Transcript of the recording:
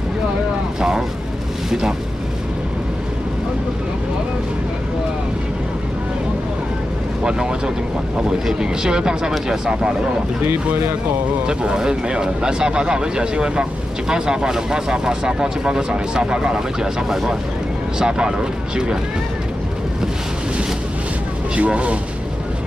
走，你走。我拢爱做顶悬，我袂退兵的。小火棒上面一个300了，好无？你买了够好。这无，彼没有了。来300到欲食小火棒，一包300，两包300，三包7包阁送你300到人欲食300块，300落收起来，收好。